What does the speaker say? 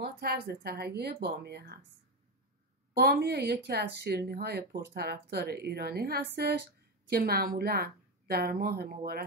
طرز تهیه بامیه هست. بامیه یکی از شیرینی های پرطرفدار ایرانی هستش که معمولا در ماه مبارک.